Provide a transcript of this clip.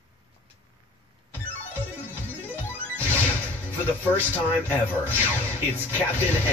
For the first time ever, it's Captain